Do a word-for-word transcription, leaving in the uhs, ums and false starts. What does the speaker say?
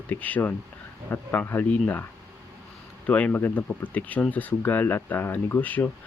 Proteksyon at panghalina. Ito ay magandang proteksyon sa sugal at uh, negosyo.